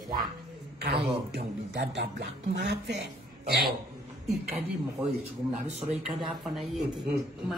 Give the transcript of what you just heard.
K'a ye dɔnkilida dabila kuma fɛ. I ka di mɔgɔw ye cogo min na, a bɛ sɔrɔ i ka di a fana ye ten. Kuma.